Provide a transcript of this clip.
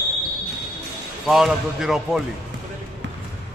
Φάουλ από τον Τυροπόλη.